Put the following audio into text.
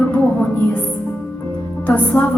Богу ніс, то славу.